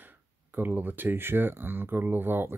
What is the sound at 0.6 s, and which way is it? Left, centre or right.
Speech, right.